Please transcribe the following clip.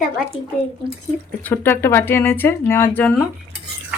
বাটিতে দিচ্ছি। ছোট্ট একটা বাটি এনেছে নেওয়ার জন্য।